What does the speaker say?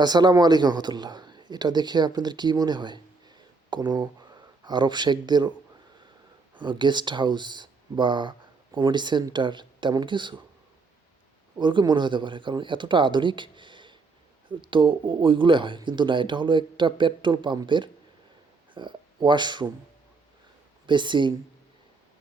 আসসালামু আলাইকুম রহমতুল্লাহ। এটা দেখে আপনাদের কি মনে হয়? কোনো আরব শেখদের গেস্ট হাউস বা কমিউনিটি সেন্টার তেমন কিছু ওরকম মনে হতে পারে, কারণ এতটা আধুনিক তো ওইগুলো হয়, কিন্তু না, এটা হলো একটা পেট্রোল পাম্পের ওয়াশরুম, বেসিন।